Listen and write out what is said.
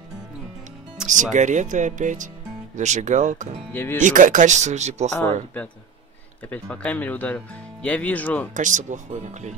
Сигареты опять, зажигалка. Я вижу. И качество плохое. А, ребята, я опять по камере ударил. Я вижу. Качество плохое наклейки.